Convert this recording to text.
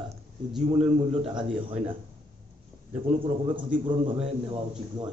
জীবনের মূল্য টাকা দিয়ে হয় না, এটা কোনো রকমের ক্ষতিপূরণভাবে নেওয়া উচিত নয়।